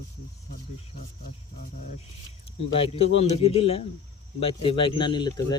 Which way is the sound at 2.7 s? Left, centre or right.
Centre.